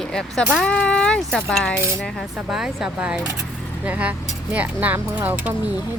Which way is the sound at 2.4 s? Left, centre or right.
Centre.